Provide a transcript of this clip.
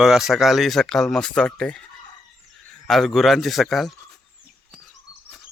बघा, सकाळी सकाळ मस्त वाटते. आज गुरांची सकाळ.